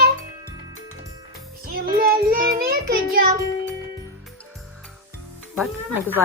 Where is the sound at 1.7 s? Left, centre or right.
Right.